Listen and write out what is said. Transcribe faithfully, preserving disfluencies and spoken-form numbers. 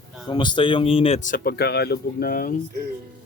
Kumusta yung init sa pagkakalubog ng